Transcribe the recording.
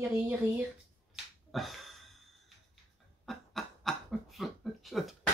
Rire, rire.